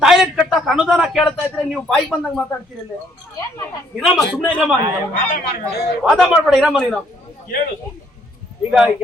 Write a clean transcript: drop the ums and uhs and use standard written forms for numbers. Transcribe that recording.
Toilet ಕಟ್ಟಕ್ ಅನುದಾನ ಕೇಳ್ತಾ ಇದ್ರೆ ನೀವು ಬಾಯಿಗೆ ಬಂದಾಗ ಮಾತಾಡ್ತೀರಿ. ಇರಮ್ಮ, ಸುಮ್ಮನೆ ಇರಮ್ಮ, ವಾದ ಮಾಡ್ಬೇಡ, ಇರಮ್ಮ ನೀನು. ಈಗ.